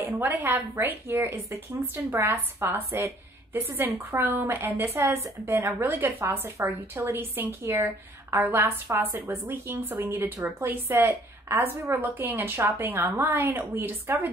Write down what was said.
And what I have right here is the Kingston Brass faucet. This is in chrome, and this has been a really good faucet for our utility sink here. Our last faucet was leaking, so we needed to replace it. As we were looking and shopping online, we discovered